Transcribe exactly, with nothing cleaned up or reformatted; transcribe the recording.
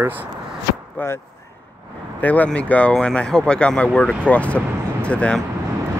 But they let me go, and I hope I got my word across to, to them.